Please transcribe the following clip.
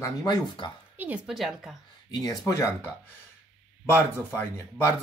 Nami majówka. I niespodzianka. I niespodzianka. Bardzo fajnie, bardzo.